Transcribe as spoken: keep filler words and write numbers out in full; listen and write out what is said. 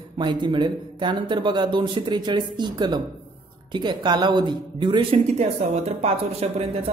माहिती मिळेल. त्यानंतर बघा दोनशे त्रेचाळीस ई कलम, ठीक आहे, कालावधी ड्युरेशन किती असावा तर पाच वर्षापर्यंत त्याचा.